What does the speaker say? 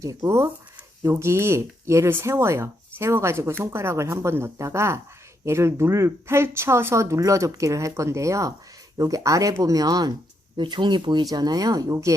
그리고 여기 얘를 세워요. 세워가지고 손가락을 한번 넣었다가 얘를 펼쳐서 눌러접기를 할 건데요. 여기 아래 보면 요 종이 보이잖아요.